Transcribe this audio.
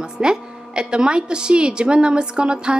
ますね。毎年自分の息子の誕